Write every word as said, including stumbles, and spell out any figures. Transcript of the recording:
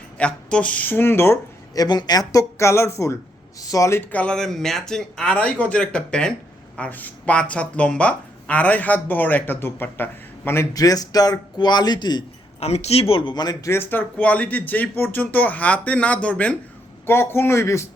এত সুন্দর এবং এত কালারফুল, সলিড কালারের ম্যাচিং আড়াই গজের একটা প্যান্ট আর পাঁচ হাত লম্বা আড়াই হাত বহর একটা দোপাট্টা। মানে ড্রেসটার কোয়ালিটি আমি কি বলবো, মানে ড্রেসটার কোয়ালিটি যেই পর্যন্ত হাতে না ধরবেন কখনোই।